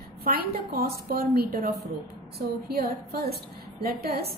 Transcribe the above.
Find the cost per meter of rope. So here first let us